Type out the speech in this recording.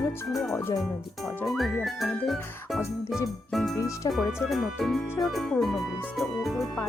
হচ্ছে আমাদের অজয় নদী। অজয় নদী, আমাদের অজয় নদী যে ব্রিজটা করেছে, এটা নতুন ব্রিজ আর ওটা পুরোনো ব্রিজ। তো ওর পাড়।